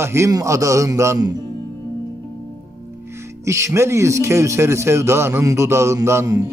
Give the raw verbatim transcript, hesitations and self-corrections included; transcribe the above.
İbrahim adağından. İçmeliyiz Kevser-i sevdanın dudağından.